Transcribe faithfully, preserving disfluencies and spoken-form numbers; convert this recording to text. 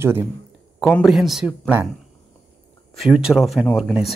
ചോദ്യം, comprehensive plan future of an organisation.